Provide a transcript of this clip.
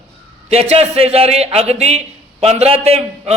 त्याच्या शेजारी अगदी 15 ते